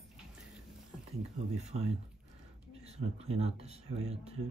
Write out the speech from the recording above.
I think it'll be fine. Just gonna clean out this area too.